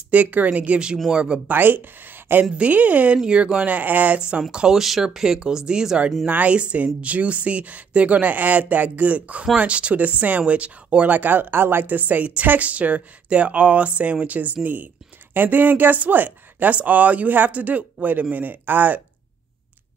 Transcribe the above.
Thicker and it gives you more of a bite. And then you're going to add some kosher pickles. These are nice and juicy. They're going to add that good crunch to the sandwich, or like I like to say, texture that all sandwiches need. And then guess what? That's all you have to do. Wait a minute.